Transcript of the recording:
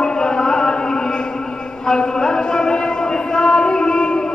بجماله، حسنت جميع خصاله.